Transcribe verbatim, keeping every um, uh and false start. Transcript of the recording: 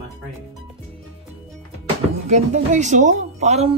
Ang ganda guys, oh. Parang